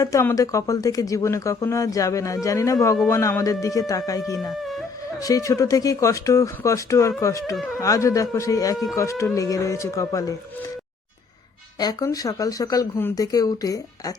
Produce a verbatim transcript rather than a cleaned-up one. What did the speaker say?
হয়তো আমাদের কপাল থেকে জীবনে কখনো আর যাবে না। জানি না ভগবান আমাদের দিকে তাকায় কি না। সেই ছোট থেকেই কষ্ট, কষ্ট আর কষ্ট। আজও দেখো সেই একই কষ্ট লেগে রয়েছে কপালে। এখন সকাল সকাল ঘুম থেকে উঠে এক।